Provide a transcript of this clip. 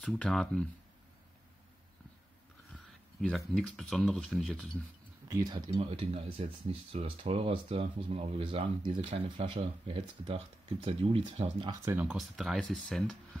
Zutaten. Wie gesagt, nichts Besonderes finde ich jetzt. Geht halt immer. Oettinger ist jetzt nicht so das teuerste, muss man auch wirklich sagen. Diese kleine Flasche, wer hätte es gedacht, gibt es seit Juli 2018 und kostet 30 Cent.